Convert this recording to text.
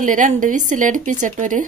2 വിസിലടുപ്പിച്ചിട്ടൊരു